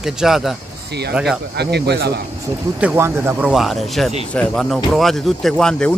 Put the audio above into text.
Parcheggiata. Sì, raga, comunque sono tutte quante da provare, cioè, sì. Cioè, vanno provate tutte quante.